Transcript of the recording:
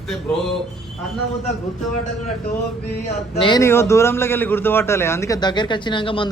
Bro. అన్న మొత్తం గుర్తుపట్టకుండా టోపీ. నేను ఇగో దూరంలోకి వెళ్ళి గుర్తుపట్టాలి, అందుకే దగ్గరికి వచ్చినాక మన.